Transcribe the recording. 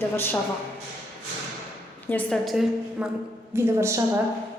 Warszawa. Niestety, mam widzę Warszawę.